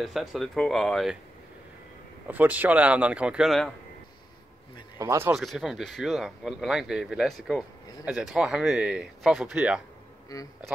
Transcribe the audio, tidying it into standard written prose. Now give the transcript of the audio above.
Satser lidt på at få et shot af ham, når han kommer kørende her. Hvor meget tror du, skal til, for at man bliver fyret her? Hvor langt vil Lasse gå? Altså, jeg tror, han vil, for at få PR. Jeg tror,